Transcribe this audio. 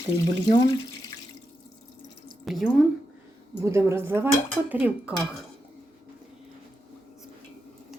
Бульйон. Бульйон будемо розливати по тарілках.